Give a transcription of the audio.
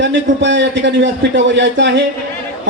त्यांनी कृपया या ठिकाणी व्यासपीठावर यायचं आहे.